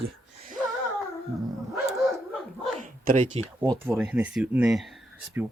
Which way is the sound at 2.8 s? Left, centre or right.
Right.